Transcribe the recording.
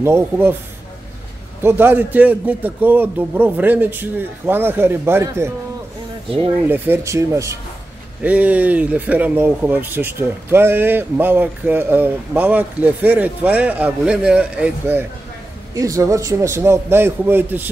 Много хубав. То даде тия дни такова добро време, че хванаха рибарите. О, леферче имаш. Ей, лефера много хубав също. Това е малък лефер, е това е, а големия е това е. И завършваме с една от най-хубавите.